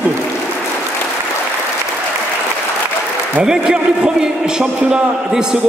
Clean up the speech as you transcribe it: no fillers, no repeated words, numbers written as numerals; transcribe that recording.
Vainqueur du premier championnat des secondes.